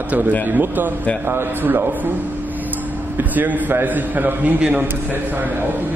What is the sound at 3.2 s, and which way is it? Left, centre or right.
A man's voice, right.